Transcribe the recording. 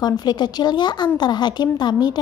Konflik kecil ya antara Hakim Tami.